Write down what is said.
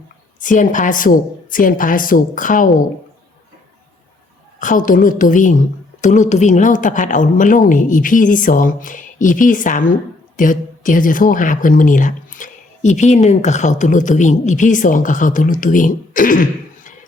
เซียนผาสุก เซียนผาสุกเข้าตัวรูดตัววิ่ง ตัวรูดตัววิ่งลาวตาพัดเอามาลงนี่ EP ที่ 2 EP 3 เดี๋ยวจะโทรหาเพิ่นมื้อนี้ล่ะ EP 1 ก็เข้าตัวรูดตัววิ่ง EP 2 ก็เข้าตัวรูดตัววิ่ง